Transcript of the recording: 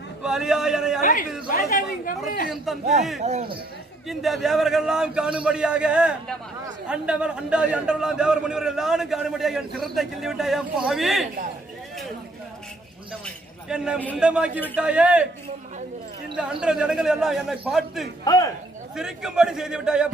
வலியா என்னை அழைத்து தந்து இந்த தேவர்கள்லாம் காணும்படியாக அண்டவர் அண்டாதி அண்டரெல்லாம் தேவர் முனிவர்கள் எல்லாரும் காணும்படியாக என் சிரத்தை கிள்ளி விட்டாயே பாவி, என்னை முண்டமாக்கி விட்டாயே. இந்த அன்ற ஜனங்கள் எல்லாம் என்னை பார்த்து சிரிக்கும்படி செய்து விட்டாயே.